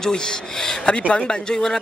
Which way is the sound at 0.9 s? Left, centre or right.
Left.